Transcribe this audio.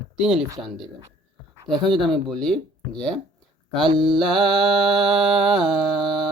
3 আলিফ টান দিবেন। তো এখন যদি আমি বলি যে কাল্লা।